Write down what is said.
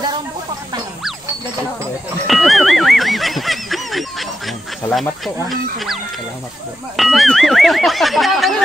Darong po pakatanan. Ayan, salamat po ah. Salamat po.